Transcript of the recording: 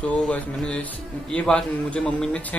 तो बस मैंने ये बात मुझे मम्मी ने 6